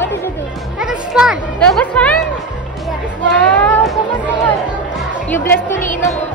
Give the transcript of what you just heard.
What did you do? That was fun. That was fun? Yeah. Wow, come on, come on. You blessed to Ninong.